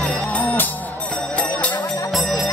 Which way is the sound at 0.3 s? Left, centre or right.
Left.